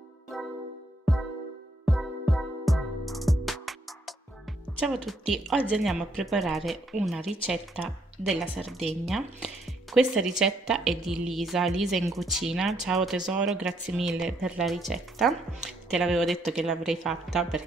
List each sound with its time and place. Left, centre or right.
0.3 s music: centre
1.9 s music: centre
4.7 s a woman's voice: centre